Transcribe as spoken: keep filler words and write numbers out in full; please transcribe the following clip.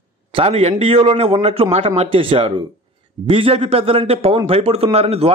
తాను ఎన్డీఏలోనే ఉన్నట్లు మాట మార్చేశారు. బీజేపీ పెద్దలంటే పవన్ భయపడుతున్నారని.